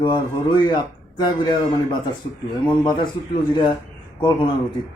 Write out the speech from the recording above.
দেওয়ার পরই আটকা করে মানে বাতাস ছুটলো, এমন বাতাস ছুটলো যেটা কল্পনার অতীত।